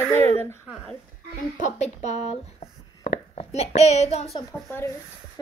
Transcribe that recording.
Sen är det den här. En poppet ball. Med ögon som poppar ut.